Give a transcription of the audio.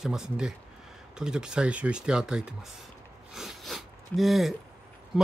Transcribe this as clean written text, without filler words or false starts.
てますんで、時々採集して与えてます。で、ま